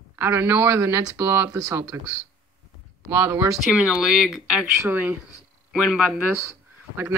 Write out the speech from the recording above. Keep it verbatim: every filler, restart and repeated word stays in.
Out of nowhere, the Nets blow out the Celtics. Wow, the worst team in the league actually win by this. Like.